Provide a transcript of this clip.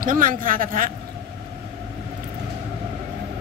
น้ำมันทากระทะ